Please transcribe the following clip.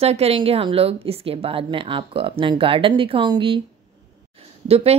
करेंगे हम लोग। इसके बाद मैं आपको अपना गार्डन दिखाऊंगी। दोपहर।